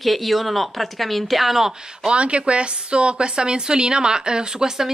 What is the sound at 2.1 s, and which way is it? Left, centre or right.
A woman's voice, right.